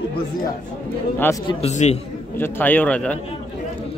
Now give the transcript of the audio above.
Аспи бизӣ. Инҷо тайёр ада.